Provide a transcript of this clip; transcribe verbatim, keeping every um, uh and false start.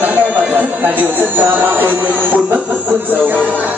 Lắng nghe và thưởng thức làn điệu dân ca mang tên Buồn Mất Buồn Dầu.